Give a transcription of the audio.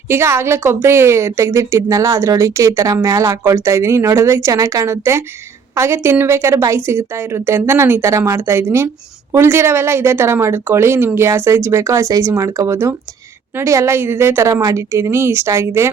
ಈಗ ಆಗಲೇ ಕೊಬ್ಬರಿ ತೆಗೆದಿಟ್ಟಿದ್ನಲ್ಲ, ಅದರೊಳಗೆ ಈ ಥರ ಮ್ಯಾಲೆ ಹಾಕ್ಕೊಳ್ತಾ ಇದ್ದೀನಿ. ನೋಡೋದಕ್ಕೆ ಚೆನ್ನಾಗಿ ಕಾಣುತ್ತೆ, ಹಾಗೆ ತಿನ್ಬೇಕಾದ್ರೆ ಬಾಯಿಗೆ ಸಿಗ್ತಾ ಇರುತ್ತೆ ಅಂತ ನಾನು ಈ ಥರ ಮಾಡ್ತಾ ಇದ್ದೀನಿ. ಉಳ್ದಿರೋವೆಲ್ಲ ಇದೇ ಥರ ಮಾಡ್ಕೊಳ್ಳಿ, ನಿಮ್ಗೆ ಯಾವ ಸೈಜ್ ಬೇಕೋ ಆ ಸೈಜ್ ಮಾಡ್ಕೋಬೋದು. ನೋಡಿ, ಎಲ್ಲ ಇದೇ ಥರ ಮಾಡಿಟ್ಟಿದ್ದೀನಿ, ಇಷ್ಟ ಆಗಿದೆ.